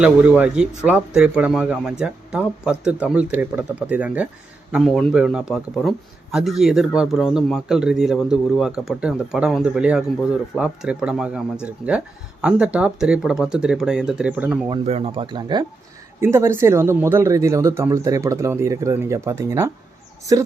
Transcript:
உருவாகி ஃப்ளாப் திரைப்படமாக அமைஞ்ச டாப் 10 தமிழ் திரைப்படத்தை பற்றி தாங்க நம்ம ஒன் பை ஒன்னாக பார்க்க போகிறோம். அதிக எதிர்பார்ப்பில் வந்து மக்கள் ரீதியில் வந்து உருவாக்கப்பட்டு அந்த படம் வந்து வெளியாகும் போது ஒரு ஃப்ளாப் திரைப்படமாக அமைஞ்சிருக்குங்க. அந்த டாப் திரைப்படம் 10 திரைப்படம் எந்த திரைப்படம் நம்ம ஒன் பை ஒன்னாக பார்க்கலாங்க. இந்த வரிசையில் வந்து முதல் ரீதியில் வந்து தமிழ் திரைப்படத்தில் வந்து இருக்கிறது நீங்கள் பார்த்தீங்கன்னா சிறு.